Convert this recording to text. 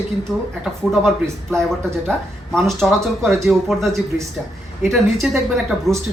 কিন্তু একটা foot over bridge, ফ্লাইওভারটা যেটা মানুষ চলাচল করে যে উপরদার যে ব্রিজটা, এটা নিচে দেখবেন একটা ব্রুস্ট্রিট।